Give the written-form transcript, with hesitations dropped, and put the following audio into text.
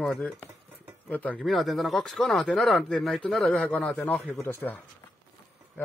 Niimoodi võtangi, mina teen täna kaks kana, teen ära, näitan ära ühe kana, teen ahju, kuidas teha.